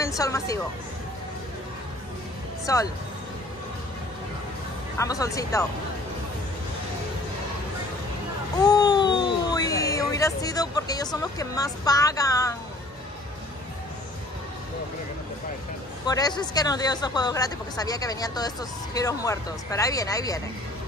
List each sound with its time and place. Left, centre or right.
0.0 s speech: centre
2.6 s speech: centre
4.9 s speech: centre
8.5 s speech: centre
16.1 s speech: centre